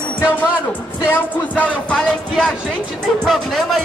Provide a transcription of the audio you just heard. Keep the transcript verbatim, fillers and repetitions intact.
Meu mano, cê é um cuzão, eu falei que a gente tem problema.